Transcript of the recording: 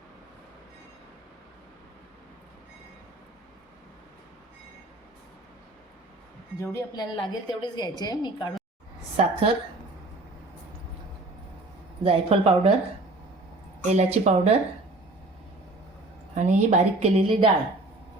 जेवढी आपल्याला लागेल तेवढीच घ्यायची आहे. मी काढून साखर, जायफळ पावडर, एलाची पावडर आणि ही बारीक केलेली डाळ.